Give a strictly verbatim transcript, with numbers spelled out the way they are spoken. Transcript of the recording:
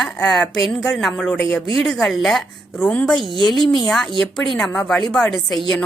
பெண்கள் நம்மளுடைய வீடுகளில் ரொம்ப எளிமையா எப்படி நம்ம வழிபாடு செய்யணும்.